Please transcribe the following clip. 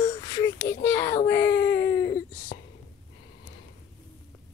Freaking hours.